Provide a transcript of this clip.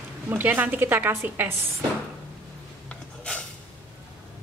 Kemudian nanti kita kasih es.